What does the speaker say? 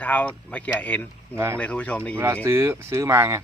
เท้ามาเกี่ยเอ็นงงเลยคุณผู้ชมนี่ เวลาซื้อมาไง